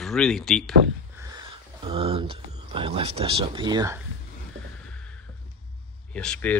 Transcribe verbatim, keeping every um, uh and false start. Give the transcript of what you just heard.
Really deep, and if I lift this up here, your spare